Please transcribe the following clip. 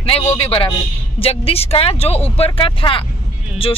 नहीं, वो भी बराबर है. जगदीश का जो ऊपर का था, जो.